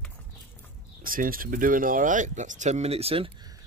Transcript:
Seems to be doing all right. That's 10 minutes in.